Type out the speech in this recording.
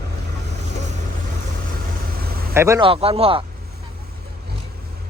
ให้เพิ่นออกก่อนพ่อ